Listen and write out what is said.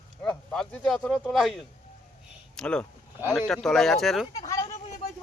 বালতিতে এতটা তোলা হয়ে গেছে। হ্যালো, অনেকটা তলায় আছে আরো।